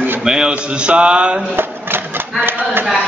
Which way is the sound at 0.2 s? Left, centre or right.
Centre.